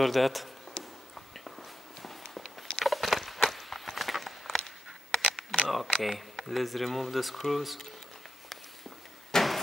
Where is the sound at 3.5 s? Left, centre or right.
Centre.